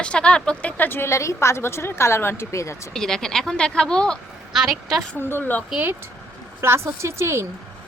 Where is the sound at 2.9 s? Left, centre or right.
Centre.